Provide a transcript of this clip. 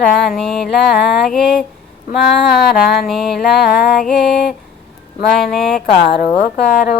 रानी लागे, महारानी लागे। मैंने कारो कारो।